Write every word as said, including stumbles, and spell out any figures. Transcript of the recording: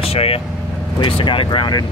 Show you. At least I got it grounded.